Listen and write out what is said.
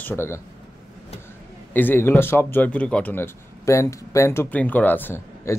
টাকা। এই যে এগুলো সব জয়পুরি কটনের, প্যান্টও প্রিন্ট করা আছে। এই।